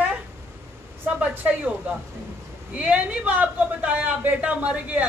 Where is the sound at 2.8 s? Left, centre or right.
Right.